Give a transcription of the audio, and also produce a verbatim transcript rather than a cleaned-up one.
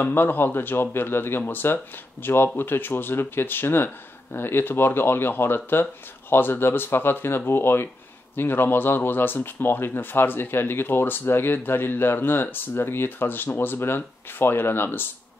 Mukammal holda javob beriladigan bo'lsa, javob o'ta cho'zilib ketishini e'tiborga olgan holatda hozirda biz faqatgina bu oyning Ramazon ro'zasini tutmoqlikni farz ekanligi to'g'risidagi dalillarni sizlarga yetkazishni o'zi bilan kifoyalanamiz.